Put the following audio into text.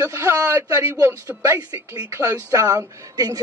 You've heard that he wants to basically close down the